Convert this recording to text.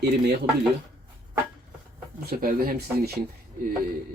Erime yapabiliyor. Bu sefer de hem sizin için